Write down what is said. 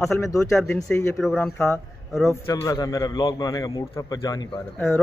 असल में 2-4 दिन से ये प्रोग्राम था, रऊफ चल रहा था, मेरा व्लॉग बनाने का मूड था पर जा नहीं पा रहा था।